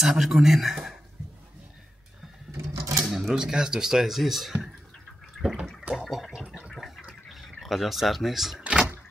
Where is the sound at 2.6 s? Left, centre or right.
Right.